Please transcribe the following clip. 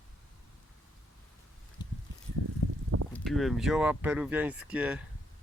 Kupiłem zioła peruwiańskie.